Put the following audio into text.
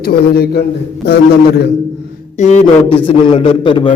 ചോദ്യം ചോദിക്കാണ്ട്. അതെന്താണെന്നറിയോ? ഈ നോട്ടീസ് നിങ്ങളുടെ ഒരു പരിപാടി.